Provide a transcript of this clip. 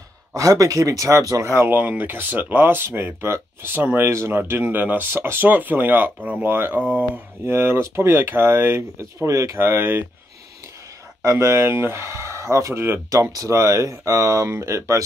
I have been keeping tabs on how long the cassette lasts me, but for some reason I didn't, and I saw it filling up, and I'm like, oh, yeah, it's probably okay, it's probably okay. And then after I did a dump today, it